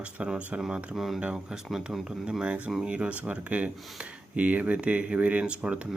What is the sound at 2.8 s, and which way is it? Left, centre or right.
Speech, right.